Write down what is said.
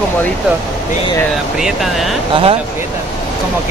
Comodito. Sí, aprietan, ¿eh? Ajá. Aprietan. Como que